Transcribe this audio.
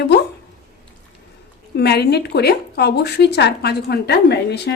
নেব। ম্যারিনেট করে অবশ্যই 4-5 ঘন্টা ম্যারিনেশন।